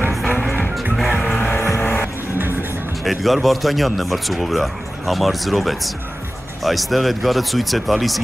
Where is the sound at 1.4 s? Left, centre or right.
Left.